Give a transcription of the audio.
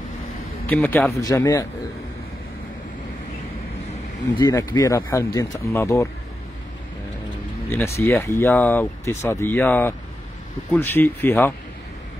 كما كيعرف الجميع، مدينة كبيرة بحال مدينة الناظور، مدينة سياحية واقتصادية، كل شيء فيها.